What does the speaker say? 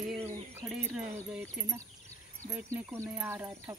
ये खड़े रह गए थे ना, बैठने को नहीं आ रहा था।